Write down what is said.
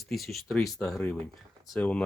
6300 гривень. Це у нас.